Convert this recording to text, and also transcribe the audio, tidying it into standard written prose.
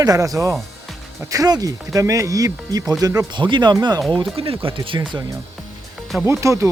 달아서 트럭이, 그 다음에 이 버전으로 버기 나오면 또 끝내줄 것 같아요. 주행성이요. 자, 모터도.